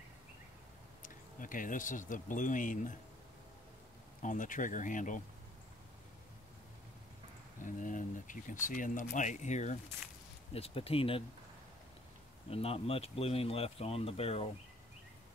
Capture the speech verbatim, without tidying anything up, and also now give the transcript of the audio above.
Okay, this is the bluing on the trigger handle. And then if you can see in the light here, it's patinaed and not much bluing left on the barrel.